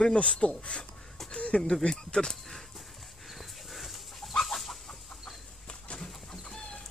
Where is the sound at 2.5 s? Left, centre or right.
Centre.